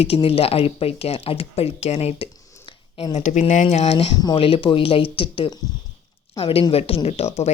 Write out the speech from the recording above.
ഇരിക്കുന്നില്ല അടിപ്പഴിക്കാനായിട്ട്. എന്നിട്ട് പിന്നെ ഞാൻ മുകളിൽ പോയി ലൈറ്റിട്ട്, അവിടെ ഇൻവെർട്ടർ ഉണ്ട് കേട്ടോ. അപ്പോൾ.